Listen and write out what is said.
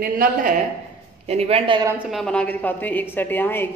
नल है, यानी Venn diagram से मैं बना के दिखाती हूँ, एक सेट यहाँ एक।